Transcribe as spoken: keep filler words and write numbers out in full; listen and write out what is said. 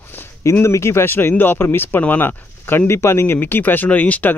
இந்த மிக்கி ஃபேஷனோட இந்த offer miss பண்ணுவானா கண்டிப்பாக நீங்கள் மிக்கி ஃபேஷனோட இன்ஸ்டாகிராம்.